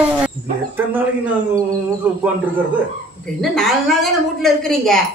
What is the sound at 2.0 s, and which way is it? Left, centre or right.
Speech, centre.